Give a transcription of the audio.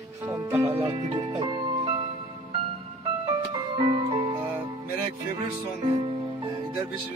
हम। मेरा एक फेवरेट सॉन्ग है, इधर भी।